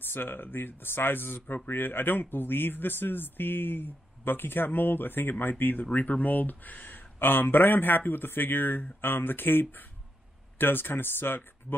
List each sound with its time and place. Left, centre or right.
0.0 s speech: left